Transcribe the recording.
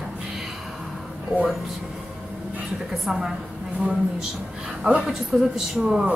От, це таке саме найголовніше. Але хочу сказати, що